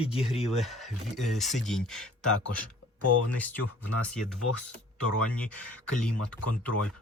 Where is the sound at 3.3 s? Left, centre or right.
Centre.